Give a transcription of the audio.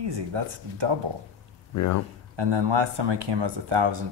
That's double. Yeah. And then last time I came, I was 1,000.